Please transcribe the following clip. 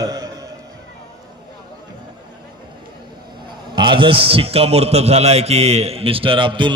आजच शिक्कामोर्तब झालाय की मिस्टर अब्दुल.